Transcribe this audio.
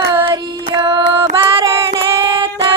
छोरियो Barne.